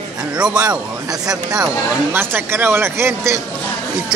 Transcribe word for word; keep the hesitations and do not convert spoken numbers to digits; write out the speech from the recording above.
Han robado, han asaltado, han masacrado a la gente. Y